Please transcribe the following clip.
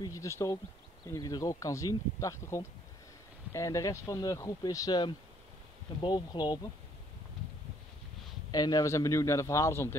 Vuurtje te stoken. Ik weet niet of je de rook kan zien op de achtergrond. En de rest van de groep is naar boven gelopen. En we zijn benieuwd naar de verhalen zo meteen.